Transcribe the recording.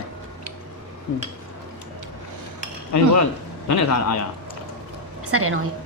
အဲ့ဒီကလက်နဲ့စားတာအားရ ဆက်တယ်နော်။